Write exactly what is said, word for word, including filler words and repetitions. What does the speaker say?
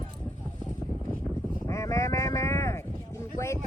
มามามามากินกล้วย